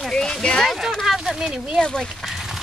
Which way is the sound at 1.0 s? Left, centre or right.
Centre.